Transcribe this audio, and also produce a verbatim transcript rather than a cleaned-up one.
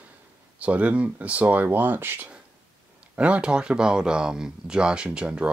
So I didn't, so I watched, I know I talked about um, Josh and Jen.